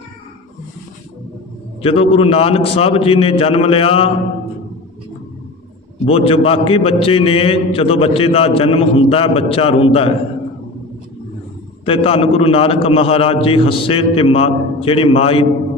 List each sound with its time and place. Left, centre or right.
1.8 s a man's voice: left
6.1 s a man's voice: left
11.9 s a man's voice: left